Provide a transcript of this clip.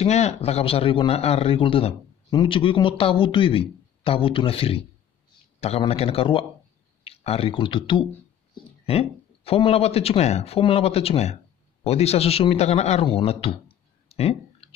Ga ya, cakava sara iko na R equal to cava? Nomu tiko iko mo tavutu i vei? Tavutu na 3. Cakava na kena karua. R equal to 2. E? Formula vata tiko ga ya, formula vata tiko ga ya. O cei sa sosomitaka na R qo? Na 2. E?